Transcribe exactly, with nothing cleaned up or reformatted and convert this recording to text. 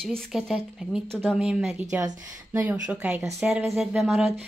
Viszketett, meg mit tudom én, meg így az nagyon sokáig a szervezetbe marad.